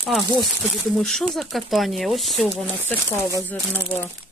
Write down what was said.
А, господи, думаю, що за катання? Ось що вона, це кава зернова.